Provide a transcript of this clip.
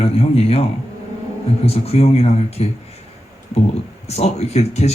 형이에요. 네, 그래서 그 형이랑 이렇게 뭐 이렇게.